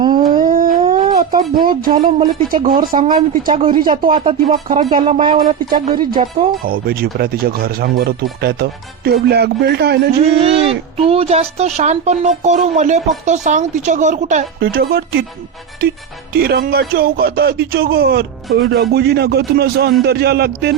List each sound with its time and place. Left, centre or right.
0.4 s dog: right
2.0 s speech: right
3.4 s speech: right
6.7 s speech: right
10.3 s speech: right
16.3 s speech: right